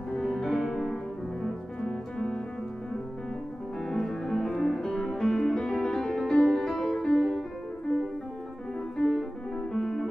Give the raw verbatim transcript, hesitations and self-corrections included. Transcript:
(no speech)